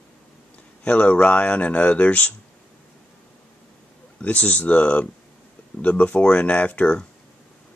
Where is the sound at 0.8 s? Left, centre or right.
Left.